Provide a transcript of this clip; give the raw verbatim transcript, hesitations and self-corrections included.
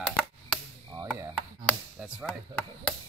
Oh yeah, that's right.